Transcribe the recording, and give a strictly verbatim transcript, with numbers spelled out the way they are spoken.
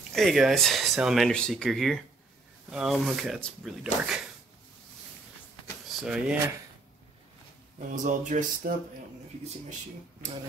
Hey guys, Salamander Seeker here. Um, okay, it's really dark. So yeah, I was all dressed up. I don't know if you can see my shoe. I don't